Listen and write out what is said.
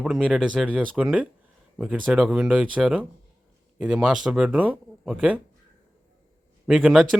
ఇప్పుడు మీరే డిసైడ్ చేసుకోండి. మీకు ఇటు సైడ్ ఒక విండో ఇచ్చారు. ఇది master bedroom. Okay, మీకు నచ్చిన.